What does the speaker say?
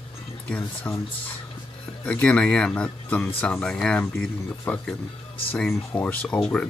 Again, it sounds, again, I am, that doesn't sound, I am beating the fucking same horse over and